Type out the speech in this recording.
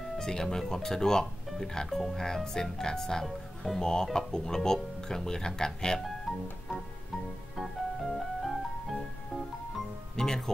ສິ່ງອຳນວຍຄວາມສະດວກ, ພື້ນຖານໂຄງຮ່າງ ເຊັ່ນ ການສ້າງໂຮງໝໍ, ປັບປຸງລະບົບເຄື່ອງມືທາງການແພດ. ນີ້ແມ່ນໂຄ